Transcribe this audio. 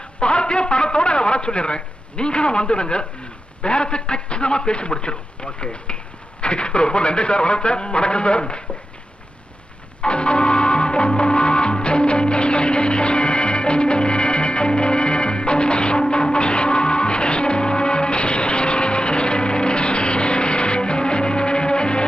பார்ட்டியா பணத்தோட வர சொல்லிடுறேன். நீங்களும் வந்துடுங்க. பேரத்தை கச்சிதமா பேசி முடிச்சிடும். ஓகே, ரொம்ப நன்றி சார். வணக்கம் சார். வணக்கம் சார்.